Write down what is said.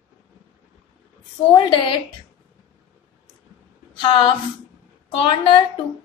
Fold it half corner to